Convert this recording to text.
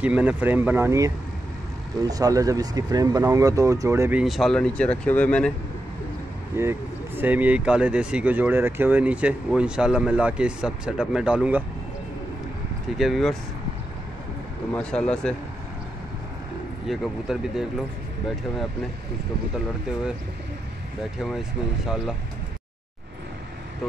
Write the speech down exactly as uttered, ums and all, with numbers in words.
की मैंने फ्रेम बनानी है, तो इंशाल्लाह जब इसकी फ्रेम बनाऊंगा तो जोड़े भी इंशाल्लाह नीचे रखे हुए मैंने, ये सेम यही काले देसी के जोड़े रखे हुए नीचे, वो इंशाल्लाह मैं ला के इस सब सेटअप में डालूंगा। ठीक है व्यूअर्स, तो माशाल्लाह से ये कबूतर भी देख लो बैठे हुए हैं अपने, कुछ कबूतर लड़ते हुए बैठे हुए हैं इसमें इंशाल्लाह। तो।